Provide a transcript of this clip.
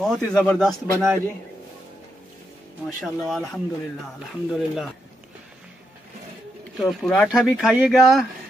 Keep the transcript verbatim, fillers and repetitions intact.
बहुत ही ज़बरदस्त बना है जी, माशाअल्लाह, अल्हम्दुलिल्लाह अल्हम्दुलिल्लाह। तो पराठा भी खाइएगा।